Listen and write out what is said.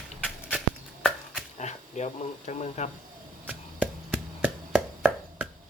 อ่ะ เดี๋ยวมึงจั่งเบิ่งครับ